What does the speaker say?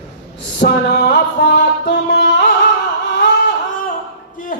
सना फातिमा की।